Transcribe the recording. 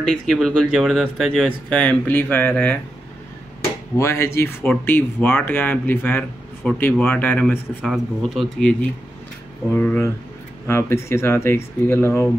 इसकी बिल्कुल ज़बरदस्त है। जो इसका एम्पलीफायर है वो है जी 40 वाट का एम्पलीफायर, 40 वाट RMS के साथ बहुत होती है जी। और आप इसके साथ एक स्पीकर लगाओ।